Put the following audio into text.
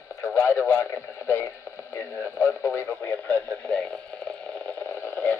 To ride a rocket to space is an unbelievably impressive thing. And